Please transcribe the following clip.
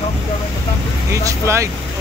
Each flight.